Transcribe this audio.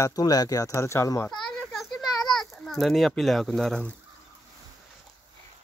توں لے کے آ، تھر چھال مار۔ نہیں، نہیں، آپے لے آ کندا رہا۔